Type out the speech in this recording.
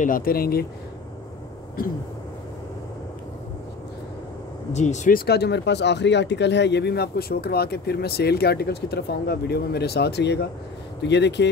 लाते रहेंगे। जी स्विस का जो मेरे पास आखिरी आर्टिकल है ये भी मैं आपको शो करवा के फिर मैं सेल के आर्टिकल्स की तरफ आऊँगा। वीडियो में मेरे साथ रहिएगा। तो ये देखिए।